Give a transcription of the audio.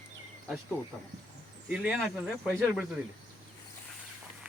ಅಷ್ಟು ಉತ್ತಮ. ಇಲ್ಲಿ ಏನಾಗ್ತದೆ, ಪ್ರೆಷರ್ ಬೀಳ್ತದೆ ಇಲ್ಲಿ.